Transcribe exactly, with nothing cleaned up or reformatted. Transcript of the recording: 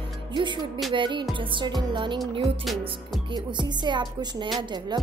You should be very interested in learning new things, क्योंकि उसी से आप कुछ नया डेवलप।